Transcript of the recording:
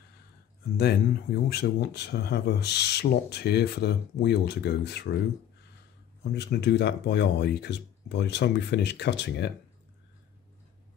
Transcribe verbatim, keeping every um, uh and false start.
And then we also want to have a slot here for the wheel to go through. I'm just gonna do that by eye, 'cause by the time we finish cutting it,